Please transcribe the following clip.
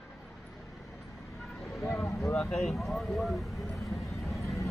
Ora khe.